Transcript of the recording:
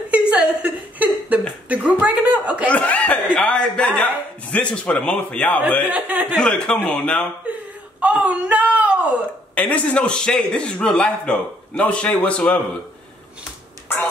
He said the group breaking up? Okay. All right, bet y'all. This was for the moment for y'all, but look, come on now. Oh no! And this is no shade. This is real life though. No shade whatsoever.